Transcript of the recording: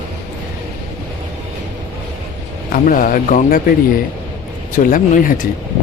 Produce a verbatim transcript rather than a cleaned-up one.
আমরা গঙ্গা পেরিয়ে চললাম নৈহাটি।